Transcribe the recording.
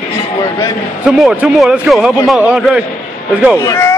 Easy work, baby. Two more, two more. Let's go. Help him out, Andre. Let's go.